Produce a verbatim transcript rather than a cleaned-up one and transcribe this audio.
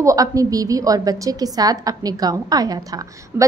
वो अपनी बीवी और बच्चे के साथ अपने गांव आया था।